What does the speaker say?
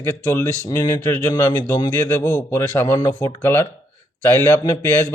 থেকে 40 মিনিটের জন্য আমি দম দিয়ে দেব। উপরে সামান্য ফুড কালার, চাইলে আপনি পেঁয়াজ।